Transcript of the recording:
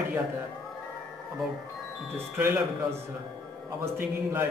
Idea that about this trailer because I was thinking like.